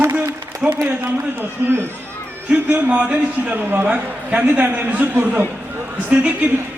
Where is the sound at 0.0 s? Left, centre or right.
Right.